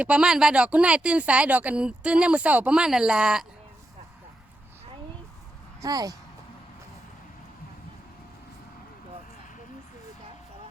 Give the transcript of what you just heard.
ประมาณว่าดอกคุณนายตื่นสายดอกกันตื่นยามมื้อเช้าประมาณนั่นล่ะ ใช่ ดอกหยังบ่มีชื่อจ้ะแต่ว่า